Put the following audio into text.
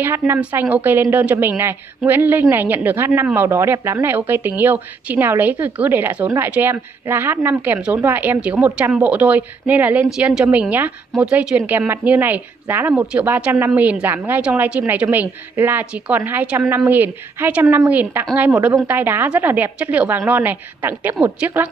H5 xanh ok lên đơn cho mình này. Nguyễn Linh này nhận được H5 màu đỏ đẹp lắm này, ok tình yêu. Chị nào lấy cứ để lại số điện thoại cho em, là H5 kèm số điện thoại, em chỉ có 100 bộ thôi nên là lên tri ân cho mình nhá. Một dây chuyền kèm mặt như này, giá là 1.350.000, giảm ngay trong livestream này cho mình là chỉ còn 250.000. 250.000 tặng ngay một đôi bông tai đá rất là đẹp, chất liệu vàng non này, tặng tiếp một chiếc lắc.